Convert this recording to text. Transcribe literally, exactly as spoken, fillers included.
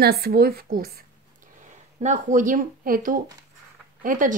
На свой вкус. Находим эту, этот.